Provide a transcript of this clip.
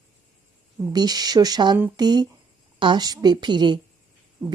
বিশ্ব শান্তি আসবে ফিরে।